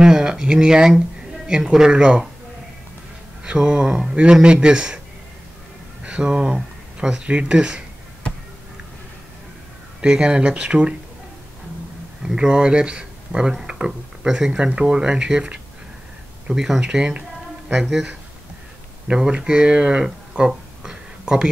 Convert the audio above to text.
Yin Yang in CorelDRAW. So we will make this. So first read this, take an ellipse tool, draw ellipse by pressing Ctrl and Shift to be constrained like this. Double click, copy.